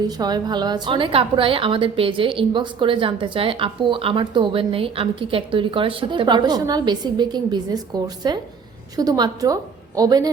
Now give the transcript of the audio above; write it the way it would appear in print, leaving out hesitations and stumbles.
সবাই ভালো আছে। অনেক আপুরাই আমাদের পেজে ইনবক্স করে জানতে চায়, আপু আমার তো ওভেন নেই, আমি কি কেক তৈরি করা শিখতে পারবো? Professional basic baking business কোর্সে শুধুমাত্র ওভেনের